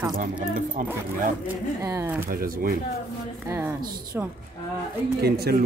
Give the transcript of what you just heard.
مغلف imperméable. حاجة زوينة. شفتوا. كاين حتى.